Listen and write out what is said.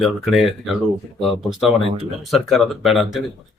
ಎರಡು ಕಡೆ ಎರಡು ಪ್ರಸ್ತಾವನೆ ಇತ್ತು. ನಾವು ಸರ್ಕಾರ ಅದನ್ನ ಬೇಡ ಅಂತೇಳಿ.